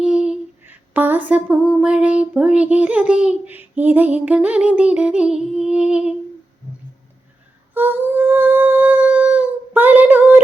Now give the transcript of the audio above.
பாச பூமழை பொழிகிறதே, இதயங்கள் நனைந்திடவே. ஓ, பல நூறு.